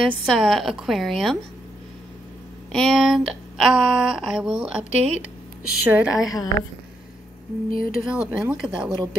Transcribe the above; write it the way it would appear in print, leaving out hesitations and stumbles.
This aquarium, and I will update should I have new development. Look at that little